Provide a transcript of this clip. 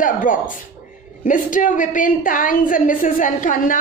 Brooks. Mr. Vipin thanks and Mrs. N. Khanna.